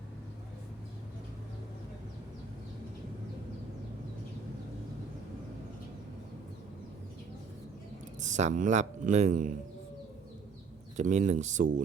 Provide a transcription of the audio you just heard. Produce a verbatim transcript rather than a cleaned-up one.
สำหรับ หนึ่ง จะมี หนึ่ง ศูนย์